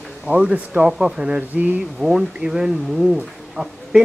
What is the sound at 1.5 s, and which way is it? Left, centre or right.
Speech, right.